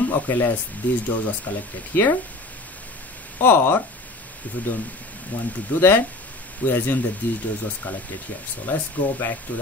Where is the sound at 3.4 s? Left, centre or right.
Left.